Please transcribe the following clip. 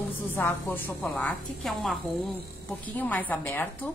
Vamos usar a cor chocolate, que é um marrom um pouquinho mais aberto.